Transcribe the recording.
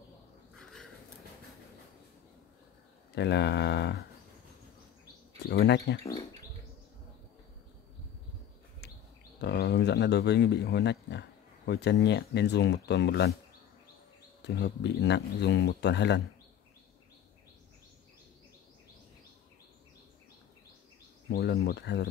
Đây là trị hôi nách nhé. Tôi hướng dẫn là đối với người bị hôi nách, hôi chân nhẹ nên dùng một tuần một lần. Trường hợp bị nặng dùng một tuần hai lần. Mỗi lần 1-2 giọt.